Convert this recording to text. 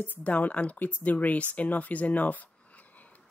Down and quit the race. Enough is enough.